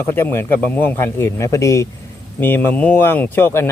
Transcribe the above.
เขาจะเหมือนกับมะม่วงพันธุ์อื่นไหมพอดี มีมะม่วงโชคอ